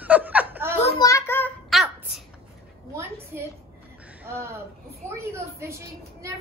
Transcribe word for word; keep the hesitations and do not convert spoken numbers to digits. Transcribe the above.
Um, Boomwhacker out. One tip, uh, before you go fishing, never.